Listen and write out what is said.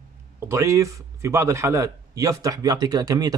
ضعيف، في بعض الحالات يفتح بيعطي كمية.